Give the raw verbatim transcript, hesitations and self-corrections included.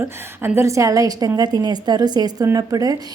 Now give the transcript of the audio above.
అందరూ చాలా ఇష్టంగా తినేస్తారు. చేస్తున్నప్పుడే.